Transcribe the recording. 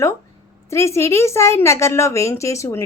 శ్రీ షిరిడి సాయి నగర్లో వేంచేసి.